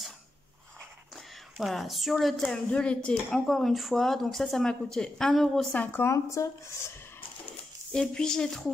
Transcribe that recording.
Voilà, sur le thème de l'été, encore une fois. Donc ça, ça m'a coûté 1,50 €. Et puis j'ai trouvé